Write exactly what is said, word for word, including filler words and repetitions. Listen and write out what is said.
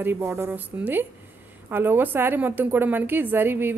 Border వస్తుంది. All over sari మొత్తం కూడా మనకి జరీ.